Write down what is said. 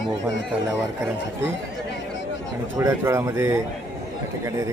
उभारण्यात आल्या वारकऱ्यांसाठी आणि थोड्याच वेळामध्ये या ठिकाणी.